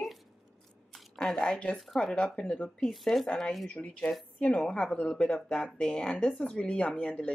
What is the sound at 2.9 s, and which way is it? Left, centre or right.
Speech, centre.